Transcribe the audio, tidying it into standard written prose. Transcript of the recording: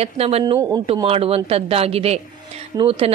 ಪ್ರಯತ್ನವನ್ನೂ ಉಂಟುಮಾಡುವಂಥದ್ದಾಗಿದೆ. ನೂತನ.